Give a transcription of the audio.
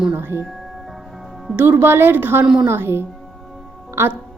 নহে, দুর্বলের ধর্ম নহে।